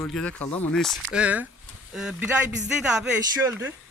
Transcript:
Bölgede kaldı ama neyse. Bir ay bizdeydi abi, eşi öldü.